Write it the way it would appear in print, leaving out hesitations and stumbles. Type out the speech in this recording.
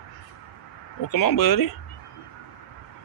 Well, come on, buddy.